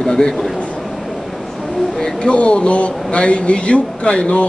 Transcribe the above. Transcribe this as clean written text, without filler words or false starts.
田でございます。今日の第20回の。